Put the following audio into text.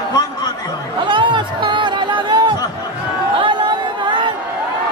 बंद कर दी। Hello sir, I love you, I love you man.